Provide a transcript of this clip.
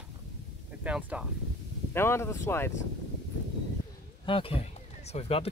It bounced off. Now onto the slides. Okay, so we've got the